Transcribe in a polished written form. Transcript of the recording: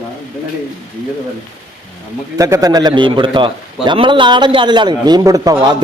ഇതൊക്കെ തന്നെയല്ലേ മീൻപിടുത്തം. നമ്മളെ നാടൻ ചാനലാണ് മീൻപിടുത്തം.